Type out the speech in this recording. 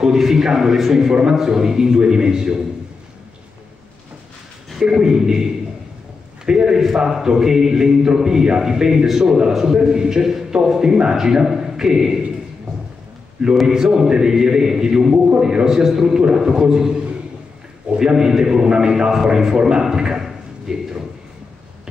Codificando le sue informazioni in due dimensioni. E quindi, per il fatto che l'entropia dipende solo dalla superficie, 't Hooft immagina che l'orizzonte degli eventi di un buco nero sia strutturato così, ovviamente con una metafora informatica dietro.